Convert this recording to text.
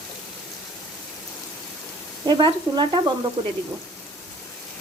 এবার চুলাটা বন্ধ করে দিব।